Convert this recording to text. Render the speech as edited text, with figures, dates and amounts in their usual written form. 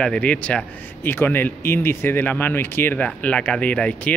derecha y con el índice de la mano izquierda la cadera izquierda.